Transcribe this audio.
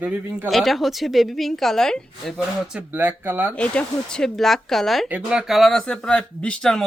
Baby pink colour. এটা হচ্ছে baby pink colour. এরপরে হচ্ছে ব্ল্যাক কালার। এটা হচ্ছে ব্ল্যাক কালার। এগুলার কালার আছে প্রায় 20টার।